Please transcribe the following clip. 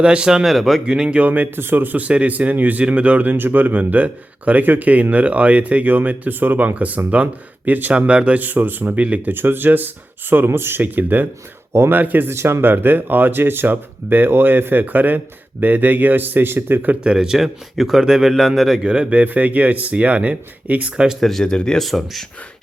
Arkadaşlar merhaba. Günün Geometri Sorusu serisinin 124. bölümünde Karekök Yayınları AYT Geometri Soru Bankası'ndan bir çemberde açı sorusunu birlikte çözeceğiz. Sorumuz şu şekilde. O merkezli çemberde AC çap, BOEF kare, BDG açısı eşittir 40 derece. Yukarıda verilenlere göre BFG açısı yani x kaç derecedir diye sormuş.